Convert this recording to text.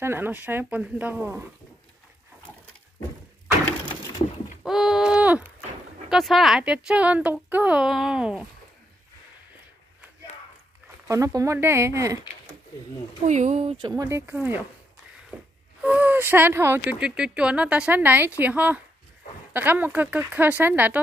Ta nó sai bún đâu. Ô, có sao lại tiệt trơn tôi cơ. Còn nó cũng mất đẻ. Ôi dồi, chỗ mất đẻ cơ vậy. Sáng thầu chú nó ta sáng đấy chỉ ho. Ta có một cái sáng đã.